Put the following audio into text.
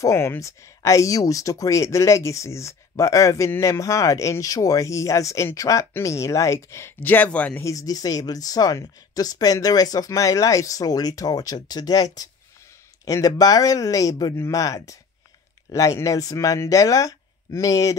Forms I used to create the legacies, but Irving Nembhard ensure he has entrapped me like Jevon, his disabled son, to spend the rest of my life slowly tortured to death. In the barrel labeled mad, like Nelson Mandela made.